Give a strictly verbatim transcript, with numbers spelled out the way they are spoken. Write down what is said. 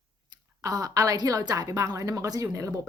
เอ่ออะไรที่เราจ่ายไปบ้างแล้วเนี่ยมันก็จะอยู่ในระบบ